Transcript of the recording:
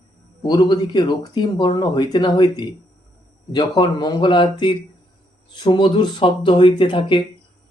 পূর্ব দিকে রক্তিম বর্ণ হইতে না হইতে যখন মঙ্গল আরতির সুমধুর শব্দ হইতে থাকে।